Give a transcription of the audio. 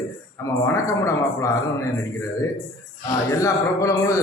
நம்ம வணக்கமுடா மாப்பிள்ள அருண் நடிக்கிறாரு. எல்லா பிரபலங்களும்.